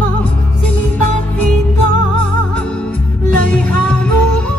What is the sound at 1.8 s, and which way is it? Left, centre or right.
Music, left.